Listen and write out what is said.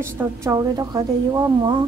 Tsis tau tsau li rau qhov tias yus ua mov.